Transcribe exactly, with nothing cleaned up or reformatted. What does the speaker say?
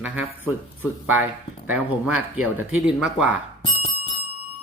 นะครับ ฝึกฝึกไป แต่ของผมอาจเกี่ยวจากที่ดินมากกว่า